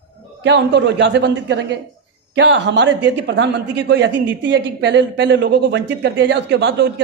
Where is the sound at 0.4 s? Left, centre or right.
Right.